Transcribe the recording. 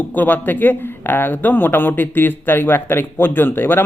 শুক্রবার থেকে একদম মোটামুটি 30 তারিখ বা 1 তারিখ পর্যন্ত। এবার।